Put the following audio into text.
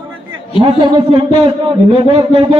हा सर्व सेंटर लवकरात लवकर.